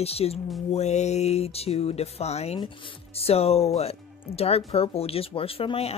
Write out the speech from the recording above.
It's just way too defined. So dark purple just works for my